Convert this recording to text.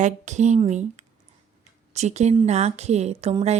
একঘেয়েমি চিকেন না খেয়ে তোমরা।